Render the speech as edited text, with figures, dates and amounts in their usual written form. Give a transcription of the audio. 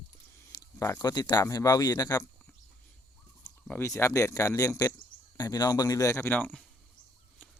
ฝากกดติดตามให้บาวีนะครับ บาวีสิอัปเดตการเลี้ยงเป็ดให้พี่น้องเบิ่งเรื่อยๆครับพี่น้อง